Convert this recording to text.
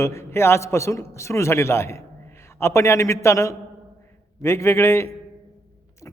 हे आजपासून सुरू झालेलं आहे. आपण या निमित्तानं वेगवेगळे.